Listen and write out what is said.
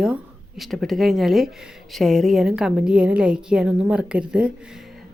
ഇഷ്ടപ്പെട്ട് കഴിഞ്ഞാൽ ഷെയർ ചെയ്യാനും കമൻറ്റ് ചെയ്യാനും ലൈക്ക് ചെയ്യാനും ഒന്നും മറക്കരുത്.